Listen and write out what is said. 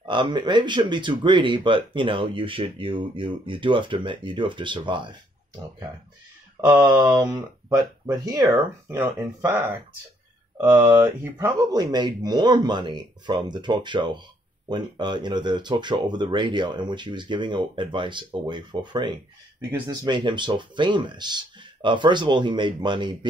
Maybe you shouldn't be too greedy, but you know, you do have to survive. Okay. But here, you know, in fact, he probably made more money from the talk show when, you know, the talk show over the radio in which he was giving advice away for free, because this made him so famous. First of all, he made money.